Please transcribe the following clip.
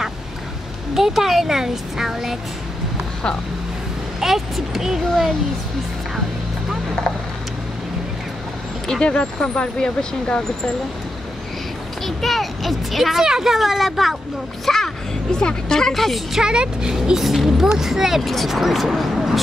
დედა ენა ვისწავლეთ. ხო. ერთი პირველი ის ვისწავლეთ და კიდევ რა თქვა ბარბი, აბა შენ გააგრძელე. კიდე ერთი იცი რა დავალება მოგვცა? ისა ჩანთაში ჩადეთ ისინი ბოთლები წყლის.